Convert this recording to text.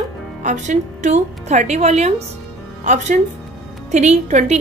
Option 2, 30 volumes. Option 3, 28.